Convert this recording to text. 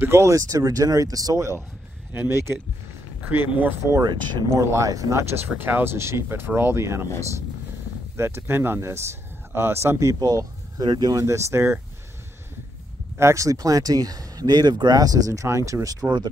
The goal is to regenerate the soil and make it create more forage and more life, not just for cows and sheep, but for all the animals that depend on this. Some people that are doing this, they're actually planting native grasses and trying to restore the